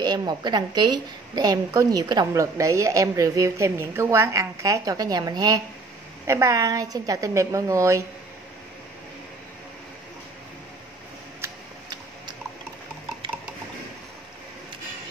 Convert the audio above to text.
Em một cái đăng ký để em có nhiều cái động lực để em review thêm những cái quán ăn khác cho cả nhà mình ha. Bye bye, xin chào tạm biệt mọi người.